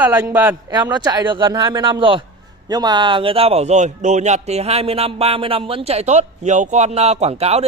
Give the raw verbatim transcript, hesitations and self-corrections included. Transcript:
Là lành bền, em nó chạy được gần hai mươi năm rồi. Nhưng mà người ta bảo rồi, đồ Nhật thì hai mươi năm, ba mươi năm vẫn chạy tốt. Nhiều con quảng cáo.